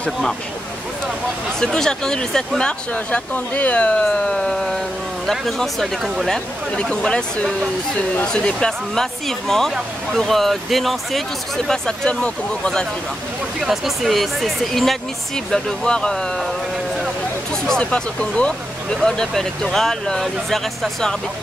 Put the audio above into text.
Cette marche? Ce que j'attendais de cette marche, j'attendais la présence des Congolais, que les Congolais se déplacent massivement pour dénoncer tout ce qui se passe actuellement au Congo-Brazzaville. Parce que c'est inadmissible de voir tout ce qui se passe au Congo, le hold-up électoral, les arrestations arbitraires.